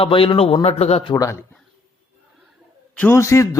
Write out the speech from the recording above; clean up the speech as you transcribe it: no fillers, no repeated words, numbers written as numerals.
బయలును ఉన్నట్లుగా చూడాలి. చూసి.